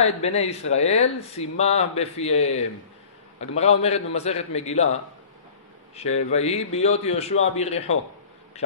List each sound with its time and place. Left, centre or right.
0.0 s a man's voice: centre
6.1 s speech: centre